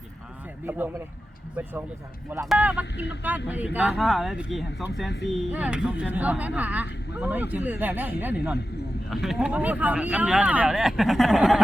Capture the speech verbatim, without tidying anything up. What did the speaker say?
กระบวงมาเลยเบิดสองเบิดสาม เออมากินน้ำกันเลย ราคาอะไรตะกี้หันสองแสนสี่สองแสน สองแสนหา มันไม่กินแล้วแล้วอีกแล้วนี่นอน มีเขาวเหนียว เดียวเดียวเนี่ย